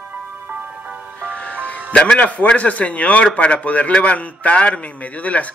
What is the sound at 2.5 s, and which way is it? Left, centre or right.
A man's voice, left.